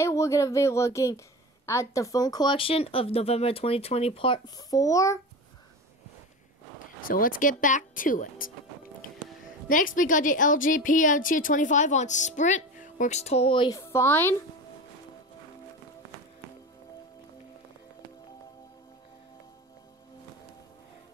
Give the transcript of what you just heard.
We're going to be looking at the phone collection of November 2020 part 4. So let's get back to it. Next, we got the LG PM225 on Sprint. Works totally fine.